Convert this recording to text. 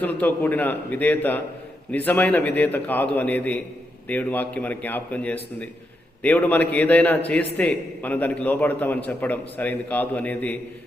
కూడిన విధేయత నిజమైన విధేయత కాదు అనేది దేవుడి వాక్యం మనకి జ్ఞాపకం చేస్తుంది. దేవుడు మనకి ఏదైనా చేస్తే మనం దానికి లోబడతామని చెప్పడం సరైనది కాదు అనేది.